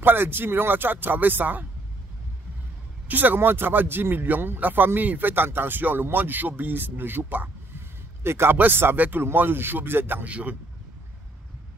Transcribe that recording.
Prends les 10 millions là, tu as travaillé ça. Tu sais comment on travaille 10 millions? La famille, faites attention, le monde du showbiz ne joue pas. Et Cabrel savait que le monde du showbiz est dangereux.